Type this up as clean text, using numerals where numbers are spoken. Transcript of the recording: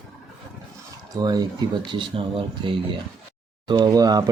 તો આ 1થી 25ના વર્ગ થઈ ગયા. તો હવે આપણે.